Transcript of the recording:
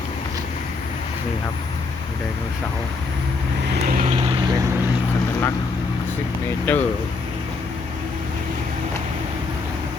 นี่ครับมีไดโนเสาร์ เป็นสัญลักษณ์ signature.